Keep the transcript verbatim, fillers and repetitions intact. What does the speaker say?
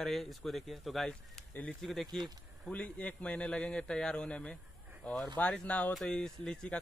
इसको देखिए। तो गाइस ये लीची को देखिए, फुली एक महीने लगेंगे तैयार होने में, और बारिश ना हो तो इस लीची का।